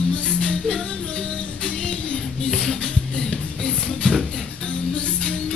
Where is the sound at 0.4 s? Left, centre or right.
Left.